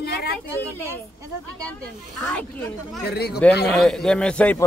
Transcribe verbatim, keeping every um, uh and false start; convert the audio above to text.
Eso es picante. Ay, qué, qué rico. Deme, deme seis, por